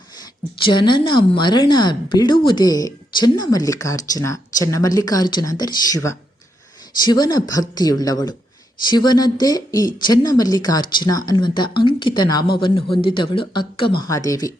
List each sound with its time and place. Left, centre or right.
0.6 s a woman's voice: centre